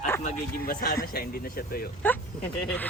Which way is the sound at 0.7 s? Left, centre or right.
Left.